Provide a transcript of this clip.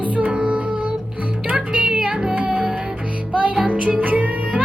Olsun dört bir yanı bayram çünkü.